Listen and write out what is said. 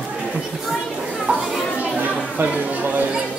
Hindi mo ba kayo?